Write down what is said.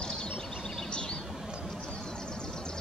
(no speech)